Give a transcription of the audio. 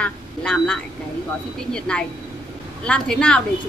làm lại cái gói phim cách nhiệt này. Làm thế nào để chúng